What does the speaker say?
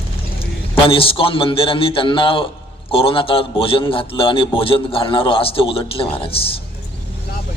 पण इस्कॉन मंदिरांनी त्यांना कोरोना काळात भोजन घातलं आणि भोजन घालणारं आज ते उलटले महाराज.